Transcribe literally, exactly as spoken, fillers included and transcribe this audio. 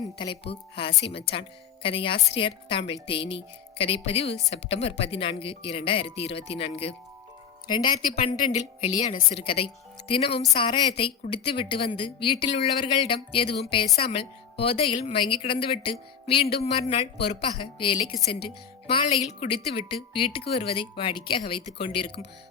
தலைப்பு ஆசை மச்சான். கதையாசிரியர் தமிழ் தேனி. கதைப்பதிவு செப்டம்பர் பதினான்கு இரண்டாயிரத்தி இருபத்தி நான்கு. ரெண்டாயிரத்தி பன்னிரெண்டில் வெளியான சிறுகதை. தினமும் சாராயத்தை குடித்துவிட்டு வந்து வீட்டில் உள்ளவர்களிடம் எதுவும் பேசாமல் போதையில் மயங்கி கிடந்துவிட்டு மீண்டும் மறுநாள் பொறுப்பாக வேலைக்கு சென்று மாலையில் குடித்துவிட்டு வீட்டுக்கு வருவதை வாடிக்கையாக வைத்துக் கொண்டிருக்கும்.